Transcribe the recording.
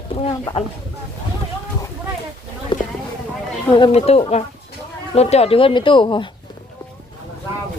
เมื่อบาท เพื่อนไม่ตู้ก็ รถจอดอยู่เพื่อนไม่ตู้พอ